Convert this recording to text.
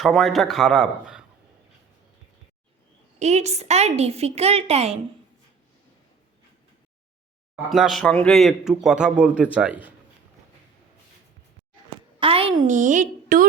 সময়টা খারাপ। It's a difficult time. আপনার সঙ্গে একটু কথা বলতে চাই। I need to.